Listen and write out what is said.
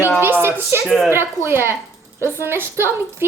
Mi 200 tysięcy brakuje. Rozumiesz to? Mi